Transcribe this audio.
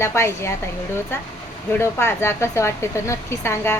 पाहिजे आता व्हिडिओचा. व्हिडिओ पाहा, कसं वाटते तर नक्की सांगा.